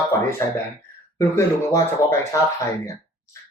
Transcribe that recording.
กว่าที่จะใช้แบงค์เพื่อนๆรู้ไหมว่าเฉพาะแบงค์ชาติไทยเนี่ย